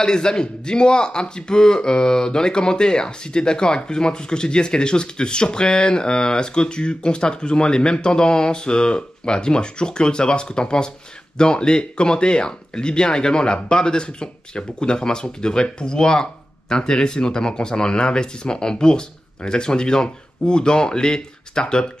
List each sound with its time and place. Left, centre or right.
0.0 s speech: left